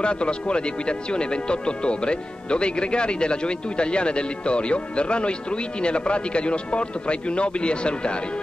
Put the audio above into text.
La scuola di equitazione 28 ottobre, dove i gregari della gioventù italiana del Littorio verranno istruiti nella pratica di uno sport fra i più nobili e salutari.